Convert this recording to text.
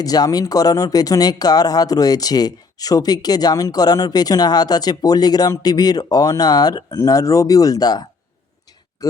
জামিন করানোর পেছনে কার হাত রয়েছে? শফিককে জামিন করানোর পেছনে হাত আছে পল্লীগ্রাম টিভির অনার রবিউল দা।